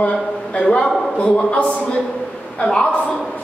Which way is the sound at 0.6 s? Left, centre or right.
Centre.